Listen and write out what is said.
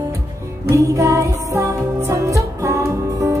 네가 있어 참 좋다.